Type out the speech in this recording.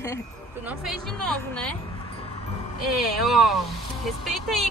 Tu não fez de novo, né? É, ó. Respeita aí.